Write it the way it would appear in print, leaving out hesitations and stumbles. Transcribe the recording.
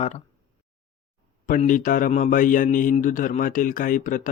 पंडिता रमाबाई यांनी हिंदू धर्मातील काही प्रथा.